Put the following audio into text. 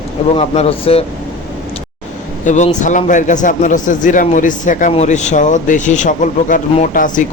এবং আপনার হচ্ছে এবং সালাম ভাইয়ের কাছে আপনার হচ্ছে জিরা মরিচ, সেকা মরিচ সহ দেশি সকল প্রকার মোটা।